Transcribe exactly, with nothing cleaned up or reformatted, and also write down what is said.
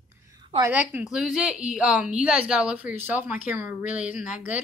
Alright, that concludes it. You, um, you guys gotta look for yourself. My camera really isn't that good.